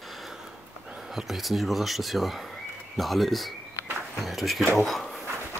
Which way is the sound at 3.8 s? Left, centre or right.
Left.